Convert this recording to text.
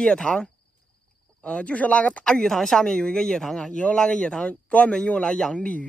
野塘，就是那个大鱼塘下面有一个野塘啊，以后那个野塘专门用来养鲤鱼。